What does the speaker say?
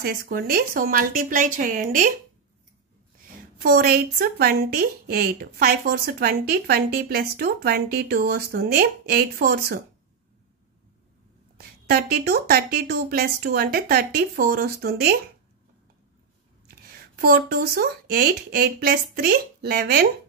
చేసుకోండి. So multiply చేయండి. 4 eights 28, 5 fours 20, 20 plus 2 22 వస్తుంది. 8 fours 32, 32 plus 2 అంటే 34 వస్తుంది. 4 twos 8, 8 plus 3 11.